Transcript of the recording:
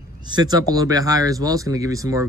Sits up a little bit higher as well. It's going to give you some more